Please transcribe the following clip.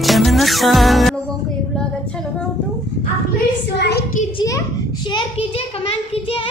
आप लोगों को ये व्लॉग अच्छा लगा हो तो आप प्लीज लाइक कीजिए, शेयर कीजिए, कमेंट कीजिए।